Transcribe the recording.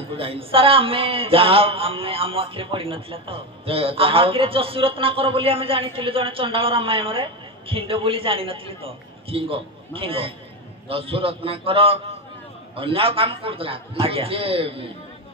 Sir, ଆମେ ଆମ ଆଖିରେ ପଡିନଥିଲା ତ। ଆମ ଆଖିରେ ଯଶୁ ରତ୍ନାକର ବୋଲି ଆମେ ଜାଣିଥିଲୁ ଜଣେ ଚଣ୍ଡାଳ ରାମାୟଣରେ, ଖିଣ୍ଡ ବୋଲି ଜାଣିନଥିଲି ତ। ଖିଙ୍ଗ। ଖିଙ୍ଗ। ଦସ୍ୟୁ ରତ୍ନାକର ଅନ୍ୟାୟ କାମ କରୁଥିଲା। ଆଜ୍ଞା। ସିଏ।